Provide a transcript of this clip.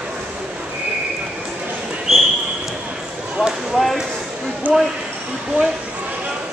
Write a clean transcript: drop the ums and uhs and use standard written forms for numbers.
Watch your legs. 3 point, 3 point.